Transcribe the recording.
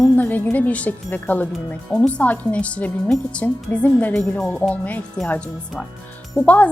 Onunla regüle bir şekilde kalabilmek, onu sakinleştirebilmek için bizim de regüle olmaya ihtiyacımız var. Bu bazen